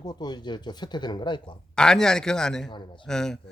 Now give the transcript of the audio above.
그것도 이제 저 쇠퇴되는 건 아니고. 아니, 그건 아니에요. 아니, 맞아. 예.